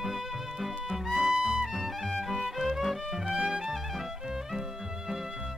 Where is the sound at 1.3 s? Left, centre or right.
Right.